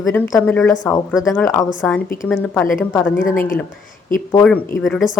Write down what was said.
ഇരുവരും തമ്മിലുള്ള സൗഹൃദങ്ങൾ അവസാനിപ്പിക്കുമെന്ന് പലരും പറഞ്ഞിരുന്നെങ്കിലും ഇപ്പോഴും ഇവരുടെ.